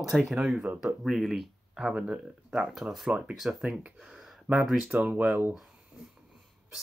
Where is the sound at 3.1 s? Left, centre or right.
Centre.